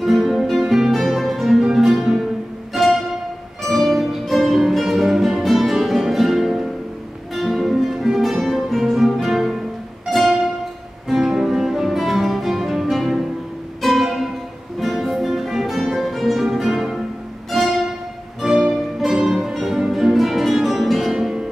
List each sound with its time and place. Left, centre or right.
0.0 s music: centre
11.1 s music: centre